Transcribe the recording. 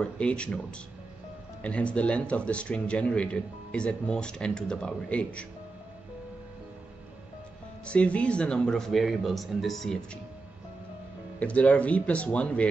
H nodes, and hence the length of the string generated is at most n to the power h. Say v is the number of variables in this CFG. If there are v plus 1